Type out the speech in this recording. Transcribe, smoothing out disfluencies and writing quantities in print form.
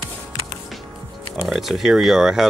Alright, so here we are. I have